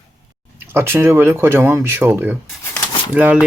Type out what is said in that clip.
Açınca böyle kocaman bir şey oluyor. İlerleyen